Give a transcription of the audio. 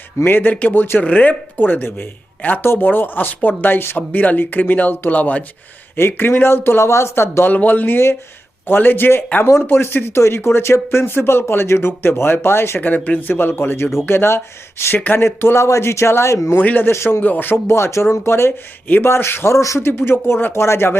মেয়েদেরকে বলছে রেপ করে দেবে। এত বড় আসপর্দাই সাব্বির আলী ক্রিমিনাল তোলাবাজ। এই ক্রিমিনাল তোলাবাজ তার দলবল নিয়ে কলেজে এমন পরিস্থিতি তৈরি করেছে, প্রিন্সিপাল কলেজে ঢুকতে ভয় পায়, সেখানে প্রিন্সিপাল কলেজে ঢোকে না, সেখানে তোলাবাজি চালায়, মহিলাদের সঙ্গে অসভ্য আচরণ করে। এবার সরস্বতী পুজো করা যাবে।